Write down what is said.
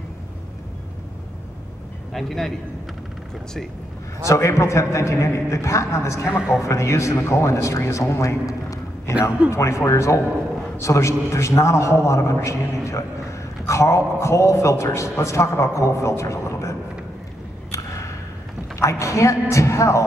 1990. Couldn't see. So April 10th, 1990, the patent on this chemical for the use in the coal industry is only, 24 years old. So there's not a whole lot of understanding to it. Coal filters. Let's talk about coal filters a little bit. I can't tell.